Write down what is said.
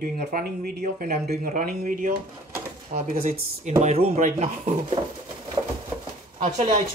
Doing a running video, when I'm doing a running video, because it's in my room right now. Actually, I